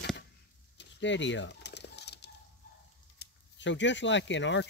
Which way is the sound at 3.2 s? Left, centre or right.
Left.